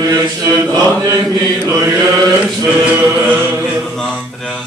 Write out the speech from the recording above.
Miluiește, Doamne, miluiește! Minunat prea.